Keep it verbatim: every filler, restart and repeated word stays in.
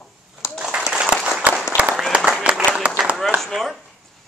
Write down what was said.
Right in between Worthington and Rushmore.